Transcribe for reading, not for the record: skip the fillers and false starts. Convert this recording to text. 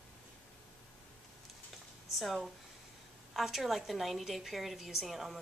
So after like the 90-day period of using it almost